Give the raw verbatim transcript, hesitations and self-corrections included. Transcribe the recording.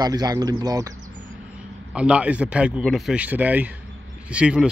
Daddy's Angling Blog, and that is the peg we're going to fish today. You can see from the